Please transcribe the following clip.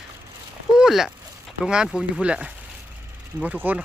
พู้นแหละ โรงงานผมอยู่พู้นแหละ เห็นบ่ทุกคน